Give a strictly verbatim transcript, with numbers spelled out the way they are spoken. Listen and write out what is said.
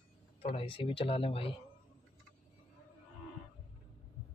थोड़ा इसे भी चला लें भाई।